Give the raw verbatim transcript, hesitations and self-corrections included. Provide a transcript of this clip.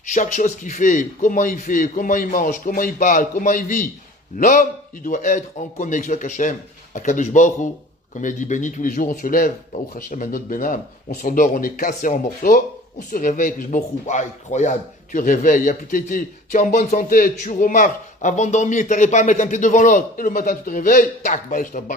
Chaque chose qu'il fait, comment il fait, comment il mange, comment il parle, comment il vit. L'homme, il doit être en connexion avec Hachem. Akadosh Baruch Hu, comme il a dit Béni, tous les jours on se lève, Baruch Hashem, notre Benam, on s'endort, on est cassé en morceaux, on se réveille, Akadosh Baruch Hu, ah, incroyable, tu réveilles, tu es en bonne santé, tu remarches, avant de dormir, tu n'arrives pas à mettre un pied devant l'autre, et le matin tu te réveilles, tac, bah,